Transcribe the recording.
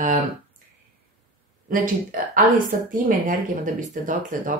Znači, ali sa tim energijama da biste dotle.